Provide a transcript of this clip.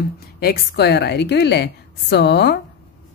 X square ആയിരിക്കും, ഇല്ലേ? So